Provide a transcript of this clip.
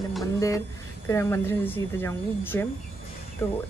मंदिर, फिर मैं मंदिर से सीधे जाऊँगी जिम। तो।